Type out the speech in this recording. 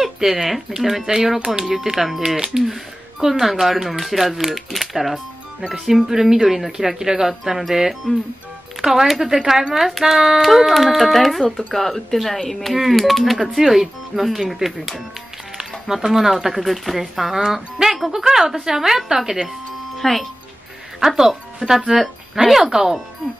ってね、めちゃめちゃ喜んで言ってたんで、こんなんがあるのも知らず行ったら、なんかシンプル緑のキラキラがあったので、可愛くて買いました。こういうのはなんかダイソーとか売ってないイメージ。なんか強いマスキングテープみたいな。まともなオタクグッズでした。で、ここから私は迷ったわけです。はい。あと2つ。何を買おう。